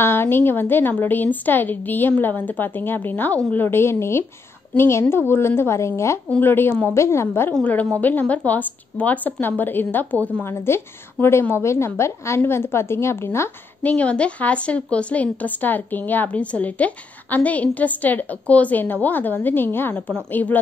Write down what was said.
நீங்கள் வந்து நம்மளோட இன்ஸ்டா ஐடி டிஎம்மில் வந்து பார்த்தீங்க அப்படின்னா உங்களுடைய நேம், நீங்கள் எந்த ஊர்லேருந்து வரீங்க, உங்களுடைய மொபைல் நம்பர், உங்களோட mobile number WhatsApp number இருந்தால் போதுமானது. உங்களுடைய mobile number and வந்து பார்த்தீங்க அப்படின்னா நீங்கள் வந்து ஹேர் ஸ்டைல் கோர்ஸில் இன்ட்ரெஸ்ட்டாக இருக்கீங்க அப்படின்னு சொல்லிட்டு அந்த இன்ட்ரெஸ்டட் கோர்ஸ் என்னவோ அதை வந்து நீங்கள் அனுப்பணும். இவ்வளோ.